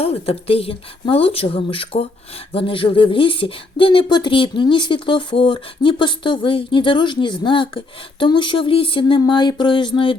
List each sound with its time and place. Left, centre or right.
0.0 s speech: left